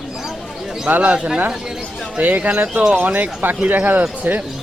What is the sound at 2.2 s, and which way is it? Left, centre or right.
Speech, right.